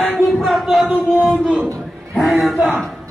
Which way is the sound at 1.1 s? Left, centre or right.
Centre.